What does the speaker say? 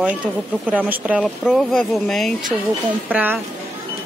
Então eu vou procurar mais pra ela. Provavelmente eu vou comprar.